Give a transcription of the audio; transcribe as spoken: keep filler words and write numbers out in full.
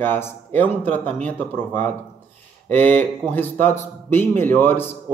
É um tratamento aprovado, é, com resultados bem melhores.